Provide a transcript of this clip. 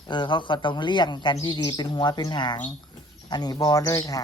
เขาก็ต้องเรียงกันที่ดีเป็นหัวเป็นหาง อันนี้บ่เลยค่ะ